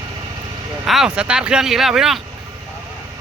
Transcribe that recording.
เอาสตาร์ทเครื่องอีกแล้วพี่น้อง